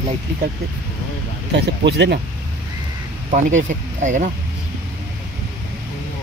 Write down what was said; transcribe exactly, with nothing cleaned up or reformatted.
Lightly करके ऐसे पोंछ देना, पानी का इफेक्ट आएगा ना।